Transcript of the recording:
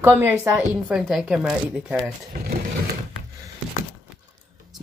Come here, sir, in front of the camera, eat the carrot.